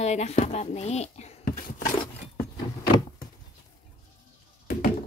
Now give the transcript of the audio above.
เลยนะคะแบบนี้